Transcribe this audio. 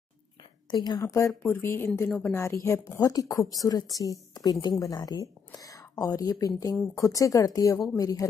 तो यहाँ पर पूर्वी इन दिनों बना रही है, बहुत ही खूबसूरत सी पेंटिंग बना रही है और ये पेंटिंग खुद से करती है वो, मेरी हेल्प।